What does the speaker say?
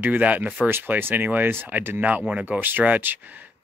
Do that in the first place anyways. I did not want to go stretch.